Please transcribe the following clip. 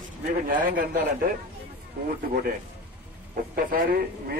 మీకు న్యాయంగా అందాలంటే పూర్తి కొట్టేయండి. ఒక్కసారి.